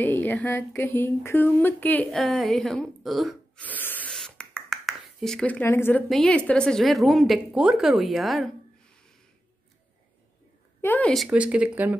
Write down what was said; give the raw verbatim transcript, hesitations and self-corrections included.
यहाँ कहीं घूम के आए हम। इश्क विश्क लाने की जरूरत नहीं है, इस तरह से जो है रूम डेकोर करो यार। या इश्क विश्क के चक्कर में।